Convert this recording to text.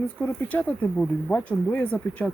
Вони скоро печатати будуть, бачу, двоє запечатати.